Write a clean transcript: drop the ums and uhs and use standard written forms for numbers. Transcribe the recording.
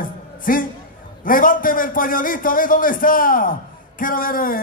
¿Sí? Levánteme el pañuelito, a ver dónde está. Quiero ver.